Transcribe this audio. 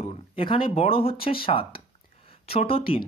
এখানে বড় হচ্ছে 7, ছোট 3।